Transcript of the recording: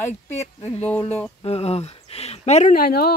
Maigpit ang lolo. Oo. Mayroon ano,